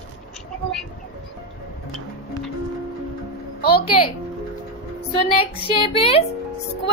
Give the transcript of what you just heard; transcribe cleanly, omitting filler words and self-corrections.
Okay. So next shape is square.